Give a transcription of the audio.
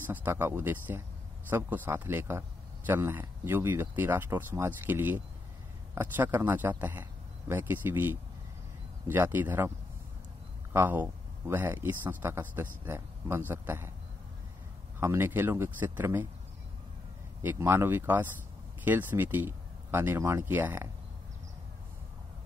संस्था का उद्देश्य सबको साथ लेकर चलना है। जो भी व्यक्ति राष्ट्र और समाज के लिए अच्छा करना चाहता है, वह किसी भी जाति धर्म का हो, वह इस संस्था का सदस्य बन सकता है। हमने खेलों के क्षेत्र में एक मानव विकास खेल समिति का निर्माण किया है।